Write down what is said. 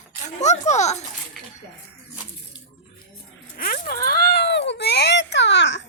ಹೋಗು. ಬೇಕಾ?